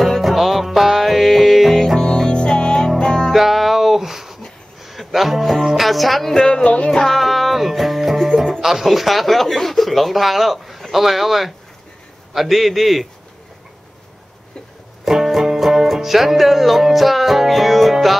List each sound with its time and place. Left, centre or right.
0.2 s music: centre
2.3 s music: left
3.3 s music: centre
6.3 s music: left
6.6 s music: left
6.9 s music: centre
7.2 s music: centre
8.5 s speech: centre
15.0 s music: centre